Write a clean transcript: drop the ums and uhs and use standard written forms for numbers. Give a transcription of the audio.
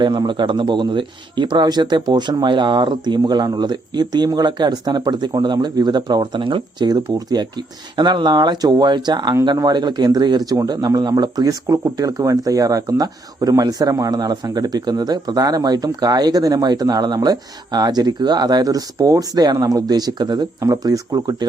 നമ്മൾ കടന്നു പോകുന്നത്. ഈ പ്രാവശ്യത്തെ പോഷൻ മായിൽ 6 തീമുകളാണുള്ളത്. ഈ തീമുകളൊക്കെ അടിസ്ഥാനപ്പെടുത്തിക്കൊണ്ട് നമ്മൾ വിവിധ പ്രവർത്തനങ്ങൾ ചെയ്ത് പൂർത്തിയാക്കി. എന്നാൽ നാളെ ചൊവ്വാഴ്ച അംഗൻവാടികൾ കേന്ദ്രീകരിച്ചുകൊണ്ട് നമ്മൾ നമ്മുടെ പ്രീ സ്കൂൾ കുട്ടികൾക്ക് വേണ്ടി തയ്യാറാക്കുന്ന ഒരു മത്സരമാണ് നാളെ സംഘടിപ്പിക്കുന്നത്. പ്രധാനമായിട്ടും കായിക ദിനമായിട്ട് നാളെ നമ്മൾ ആചരിക്കുക. അതായത് ഒരു സ്പോർട്സ് ഡേ ആണ് നമ്മൾ ഉദ്ദേശിക്കുന്നത്. നമ്മൾ പ്രീ സ്കൂൾ കുട്ടികൾ.